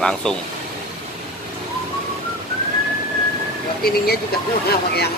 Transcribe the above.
Langsung. Ininya juga nggak pakai yang.